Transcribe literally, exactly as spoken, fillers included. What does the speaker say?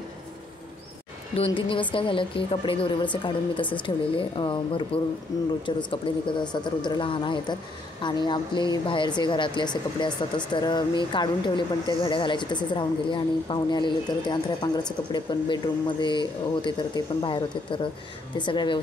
दोन तीन दिवस काय झालं की कपडे दोरीवरचे काढून मी तसेच ठेवलेले. भरपूर रोजच्या रोज कपडे निघत असतात, तर रुद्र लहान आहे तर, आणि आपले बाहेरचे घरातले असे कपडे असतातच, तर मी काढून ठेवले पण ते घड्या घालायचे तसेच राहून गेले. आणि पाहुणे आलेले तर ते अंथऱ्या पांघराचे कपडे पण बेडरूममध्ये होते, तर ते पण बाहेर होते, तर ते सगळ्या व्यवस्थित.